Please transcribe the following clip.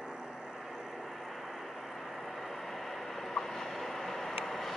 (no speech)